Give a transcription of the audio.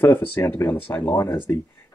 Prefer for sound to be on the same line as the